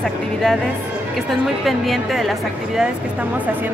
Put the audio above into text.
Actividades, que estén muy pendientes de las actividades que estamos haciendo.